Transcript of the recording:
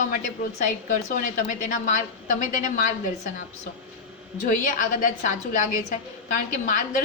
માટે પ્રોત્સાહિત કરશો અને તમે તેને માર્ગદર્શન આપશો. જોઈએ, આ કદાચ સાચું લાગે છે, કારણ કે માર્ગદર્શન.